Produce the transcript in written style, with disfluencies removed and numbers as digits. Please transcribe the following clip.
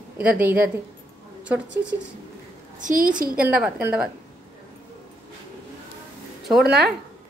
इधर दे, इधर दे, छोड़, छी छी छी छी, गंदा बात, गंदा बात, छोड़ ना।